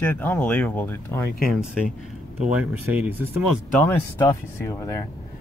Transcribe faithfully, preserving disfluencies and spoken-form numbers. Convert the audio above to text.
Unbelievable, dude. Oh, you can't even see the white Mercedes. It's the most dumbest stuff you see over there.